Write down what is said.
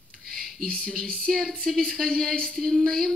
И все же сердце бесхозяйственное.